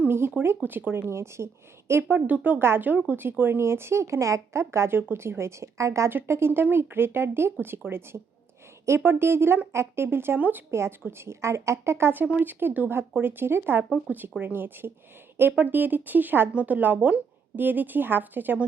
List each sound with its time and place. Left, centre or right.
0.0 s speech: right
10.7 s speech: right